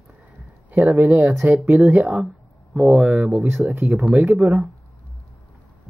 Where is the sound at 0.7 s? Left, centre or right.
Right.